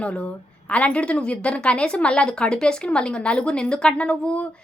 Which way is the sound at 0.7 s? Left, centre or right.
Left.